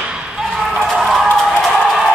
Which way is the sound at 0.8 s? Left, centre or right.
Centre.